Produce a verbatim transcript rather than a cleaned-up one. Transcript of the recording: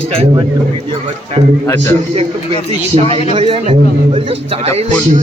Video করছে। আচ্ছা। একটু বেশি স্টাইল হয়ে যায় না, এটা ফুল।